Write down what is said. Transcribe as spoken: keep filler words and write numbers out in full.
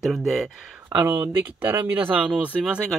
ってるんで、あの、できたら皆さん、あの、すいませんが、